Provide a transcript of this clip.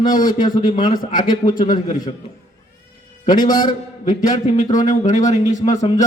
ના હોય ત્યાં સુધી માણસ આગે કૂચ નથી કરી શકતો. ઘણીવાર વિદ્યાર્થી મિત્રોને હું ઘણીવાર ઇંગ્લિશમાં સમજાવું.